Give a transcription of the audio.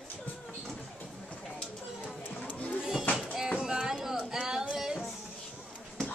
Mi hermano Alex.